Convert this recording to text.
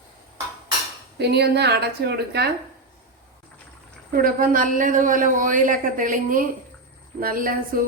ഇനിയൊന്ന് അടച്ചു കൊടുക്കാം. ഇവിടെ ഇപ്പം നല്ലതുപോലെ ഓയിലൊക്കെ തെളിഞ്ഞ് നല്ല.